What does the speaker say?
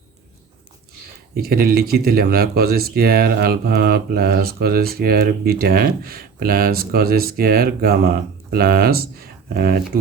এখানে লিখি তাহলে আমরা cos square alpha plus cos square beta plus cos square gamma plus two।